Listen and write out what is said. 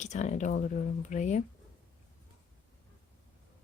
İki tane dolduruyorum burayı.